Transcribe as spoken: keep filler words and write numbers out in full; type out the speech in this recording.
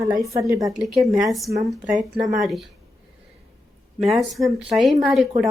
ಲೈಫಲ್ಲಿ ಬರಲಿಕ್ಕೆ ಮ್ಯಾಕ್ಸಿಮಮ್ ಪ್ರಯತ್ನ ಮಾಡಿ, ಮ್ಯಾಕ್ಸಿಮಮ್ ಟ್ರೈ ಮಾಡಿ ಕೂಡ.